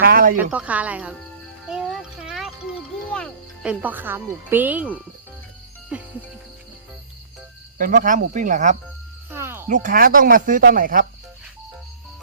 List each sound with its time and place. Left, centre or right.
0.0 s a sound: right
0.5 s speech: centre
5.9 s music: centre
7.8 s speech: right
9.3 s music: centre
9.6 s speech: right